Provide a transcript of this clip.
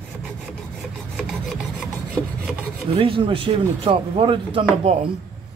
The reason we're shaving the top, we've already done the bottom.